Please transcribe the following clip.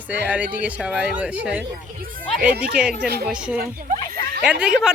আর এদিকে সবাই বসে, এইদিকে একজন বসে, এদিকে।